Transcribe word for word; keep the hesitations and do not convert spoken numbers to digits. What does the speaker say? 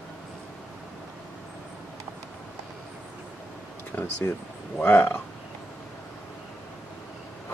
Kind of see it. Wow.